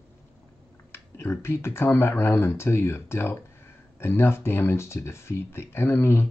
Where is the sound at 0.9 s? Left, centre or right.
Left.